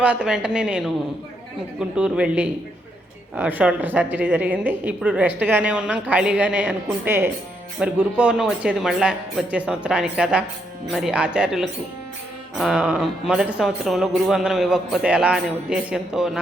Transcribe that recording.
తర్వాత వెంటనే నేను గుంటూరు వెళ్ళి షోల్డర్ సర్జరీ జరిగింది. ఇప్పుడు రెస్ట్గానే ఉన్నాం, ఖాళీగానే అనుకుంటే మరి గురు పౌర్ణమి వచ్చేది మళ్ళా వచ్చే సంవత్సరానికి కదా. మరి ఆచార్యులకు మొదటి సంవత్సరంలో గురువందనం ఇవ్వకపోతే ఎలా అనే ఉద్దేశంతో.